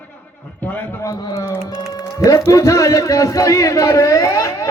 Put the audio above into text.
टाळ्या तर वाजवा राव. हे तुझ्या एका सही रे.